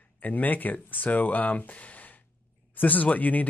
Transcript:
and make it. So this is what you need.